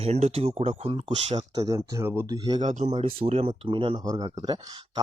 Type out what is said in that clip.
ಹೆಂಡತಿಗೂ ಕೂಡ ಫುಲ್ ಖುಷಿ ಆಗ್ತದೆ ಅಂತ ಹೇಳ್ಬೋದು. ಹೇಗಾದರೂ ಮಾಡಿ ಸೂರ್ಯ ಮತ್ತು ಮೀನನ್ನ ಹೊರಗೆ ಹಾಕಿದ್ರೆ.